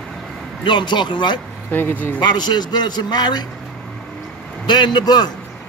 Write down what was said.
You know what I'm talking, right? Thank you, Jesus. Bible says it's better to marry than to burn.